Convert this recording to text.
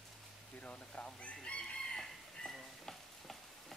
គេរកនៅក្រោមវិញគេល្វី។